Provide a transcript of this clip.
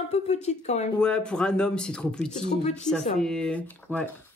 Un peu petite quand même. Ouais, pour un homme, c'est trop petit. C'est trop petit, ça fait. Ouais.